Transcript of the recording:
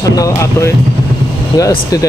National Artery nga asti.